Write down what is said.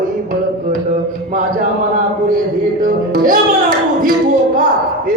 बळकट, माझ्या मना तुरे धीट, हे मना तू धीट हो का? हे.